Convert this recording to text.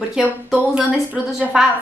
Porque eu tô usando esse produto já faz